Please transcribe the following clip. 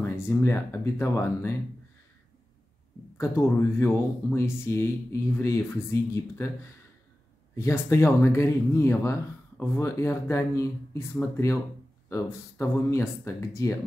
Земля обетованная, которую вел Моисей евреев из Египта. Я стоял на горе Нево в Иордании и смотрел с того места, где